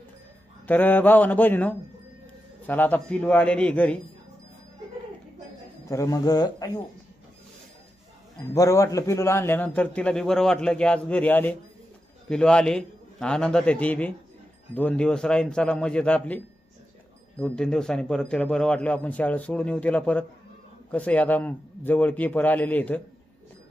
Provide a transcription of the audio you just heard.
तर भावानं बहिणीनो, चला आता पिलू आलेली आहे घरी. तर मग अयो बरं वाटलं पिलूला आणल्यानंतर, तिला बी बरं वाटलं की आज घरी आले, पिलू आले, आनंदात आहे ती बी. 2 दिवस राहीन, चला मजेत आपली. 2-3 दिवसांनी परत तिला बरं वाटलं, आपण शाळेत सोडून येऊ तिला परत. कसं आहे आता जवळ पेपर आलेले आहेत.